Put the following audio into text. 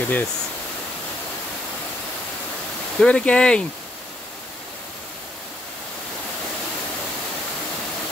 At this. Do it again.